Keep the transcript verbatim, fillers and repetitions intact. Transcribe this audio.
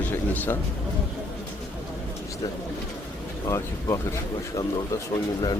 İnsan. İşte Akif Bakır Başkan da orada son günlerini.